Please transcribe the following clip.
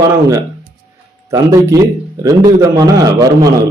தந்தைக்கு ரெண்டு விதமான வருமானம்.